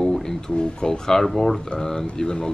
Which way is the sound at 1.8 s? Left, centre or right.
Centre.